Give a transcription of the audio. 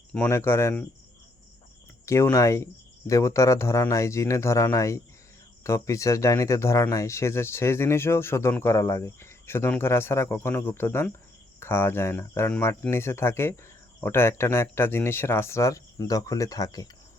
মনে করেন কেউ নাই, দেবতারা ধরা নাই, জিনে ধরা নাই, তো পিশাচ ডাইনিতে ধরা নাই, সেই জিনিসও শোধন করা লাগে। শোধন করা ছাড়া কখনো গুপ্তধন খাওয়া যায় না, কারণ মাটির নিচে থাকে, ওটা একটা না একটা জিনিসের আশ্রয়ের দখলে থাকে।